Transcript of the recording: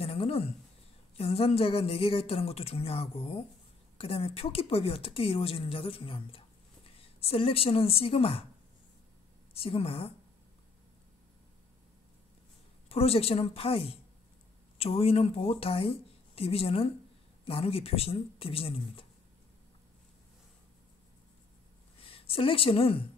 되는 것은 연산자가 4개가 있다는 것도 중요하고 그 다음에 표기법이 어떻게 이루어지는지도 중요합니다. Selection은 시그마, 시그마, projection은 파이, join은 bowtie, division은 나누기 표시인 division입니다. Selection은